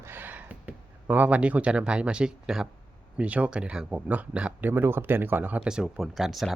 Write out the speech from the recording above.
หวังว่าวันนี้คงจะนำพาสมาชิกนะครับ มีโชคกันในทางผมเนาะนะครับเดี๋ยวมาดูคำเตือนกันก่อนแล้วค่อยไปสรุปผลการสลับ